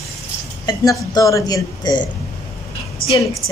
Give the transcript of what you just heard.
عندنا في الدورة ديال.